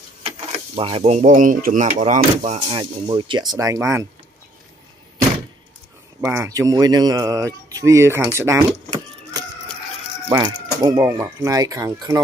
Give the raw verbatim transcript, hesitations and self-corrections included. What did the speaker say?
បាទហើយបងបងចំណាប់អារម្មណ៍បាទអាចមកមើលជាក់ស្ដែងបានបាទជាមួយនឹងទ្វារខាងស្ដាំបាទបងបងបាទផ្នែកខាងក្នុង។